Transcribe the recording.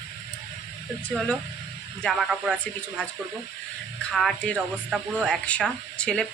তো চলো, জামা কাপড় আছে কিছু ভাঁজ করবো। খাটের অবস্থা পুরো একসা। ছেলে।